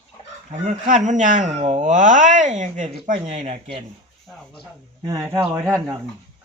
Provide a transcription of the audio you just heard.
ถ้ามันคลานมันย่างบ่ โอ้ย ยังแต่สิไปใหญ่น่ะแก่น เท่าว่าท่านดอก